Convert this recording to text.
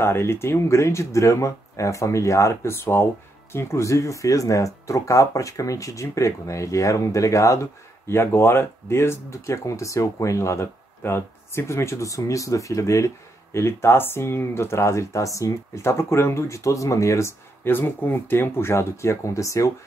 Cara, ele tem um grande drama familiar, pessoal, que inclusive o fez, né, trocar praticamente de emprego, né? Ele era um delegado e agora, desde o que aconteceu com ele lá, simplesmente do sumiço da filha dele, ele tá assim indo atrás, ele tá procurando de todas as maneiras, mesmo com o tempo já do que aconteceu,